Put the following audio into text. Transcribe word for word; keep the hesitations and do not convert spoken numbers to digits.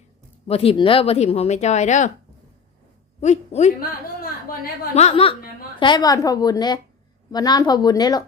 บ่ถิ่มเด้อบ่ถิ่มของแม่จอยเด้อ อุ้ยอุ้ย มาลูกมาบอลได้บอล มามา ใช้บอลพอบุญเด้ บอลนอนพอบุญเด้ลูก